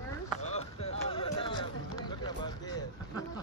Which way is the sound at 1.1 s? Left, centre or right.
Centre.